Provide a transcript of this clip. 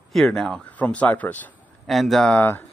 Here now from Cyprus. And